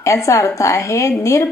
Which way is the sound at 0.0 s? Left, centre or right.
Left.